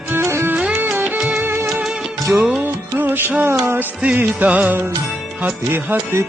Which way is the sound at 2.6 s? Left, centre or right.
Right.